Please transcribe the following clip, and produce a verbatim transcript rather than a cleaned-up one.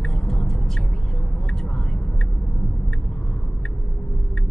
Left onto Cherry Hill One Drive.